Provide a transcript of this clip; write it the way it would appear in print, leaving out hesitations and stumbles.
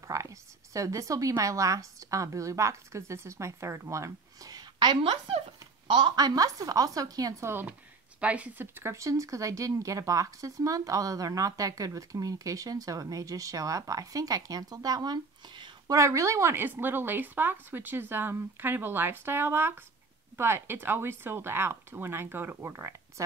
Price. So this will be my last Boohoo box because this is my third one. I must have also canceled Spicy Subscriptions because I didn't get a box this month, although they're not that good with communication, so it may just show up. I think I canceled that one. What I really want is Little Lace Box, which is kind of a lifestyle box, but it's always sold out when I go to order it. So